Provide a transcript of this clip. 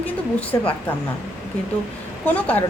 কিন্তু বুঝতে পারতাম না, কিন্তু কোনো কারণে।